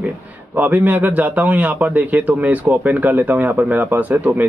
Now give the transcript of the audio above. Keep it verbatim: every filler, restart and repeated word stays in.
तो अभी मैं अगर जाता हूँ यहाँ पर देखिए, तो मैं इसको ओपन कर लेता हूँ, यहाँ पर मेरा पास है तो मैं।